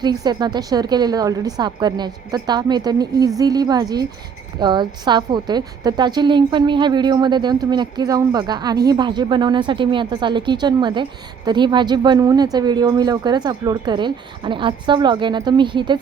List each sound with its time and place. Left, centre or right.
0.0 s a woman's voice: centre